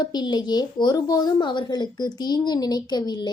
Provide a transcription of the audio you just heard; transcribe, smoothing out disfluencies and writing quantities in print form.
பிள்ளையே, ஒருபோதும் அவர்களுக்கு தீங்கு நினைக்கவில்லை.